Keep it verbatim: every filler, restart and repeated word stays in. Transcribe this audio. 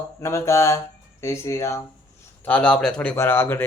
નમસ્કાર, જય શ્રી રામ. તો હાલો આપણે થોડીક વાર આગળ.